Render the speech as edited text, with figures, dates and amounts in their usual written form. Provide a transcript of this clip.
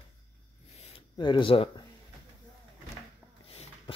There is a